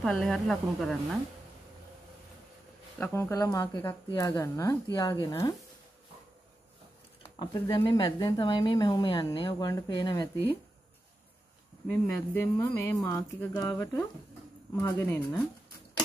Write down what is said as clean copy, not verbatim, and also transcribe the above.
පල්ලෙහාට ලකුණු කරන්න. ලකුණු කරලා මාක් එකක් තියාගන්න. තියාගෙන අපිට දැන් මේ මැද්දෙන් තමයි මේ මැහුම යන්නේ. ඔයගොල්ලන්ට පේනවා ඇති. මේ මැද්දෙන්ම මේ මාක් එක ගාවට මහගෙන එන්න.